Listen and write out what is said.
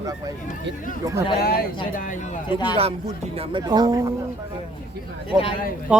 ยก เสียดายเสียดาย หลวงพี่รามพูดจริงนะไม่ไป อ๋อ ตามไปทำ อ๋อ